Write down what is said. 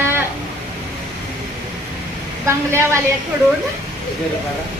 बंगल्यावाल्याकडून.